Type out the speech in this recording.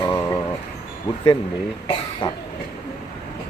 วุ้นเส้นหมูสับ